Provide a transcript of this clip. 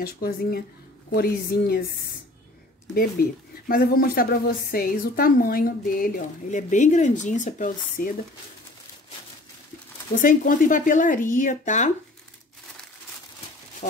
As coresinhas bebê. Mas eu vou mostrar pra vocês o tamanho dele, ó. Ele é bem grandinho, esse papel de seda. Você encontra em papelaria, tá? Ó,